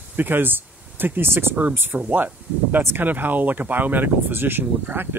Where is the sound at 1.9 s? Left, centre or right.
Right.